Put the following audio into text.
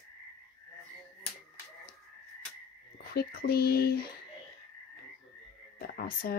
Quickly, but also